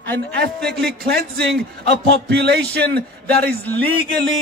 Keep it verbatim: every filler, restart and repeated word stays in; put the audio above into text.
And ethnically cleansing a population that is legally.